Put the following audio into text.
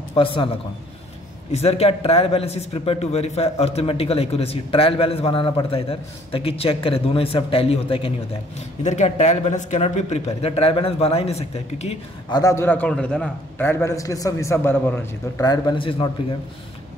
Personal account. इधर क्या trial balance is prepare to verify arithmetical accuracy. Trial balance बनाना पड़ता है इधर ताकि चेक करे दोनों हिसाब टैली होता है कि नहीं होता है। इधर क्या trial balance cannot be prepare, इधर ट्रायल बैलेंस बना ही नहीं सकते क्योंकि आधा अधूरा अकाउंट रहता है ना। ट्रायल बैलेंस के लिए सब हिसाब बराबर होना चाहिए, तो trial balance is not prepare.